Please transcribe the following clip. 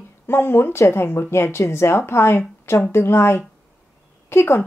mong muốn trở thành một nhà truyền giáo Pi trong tương lai. Khi còn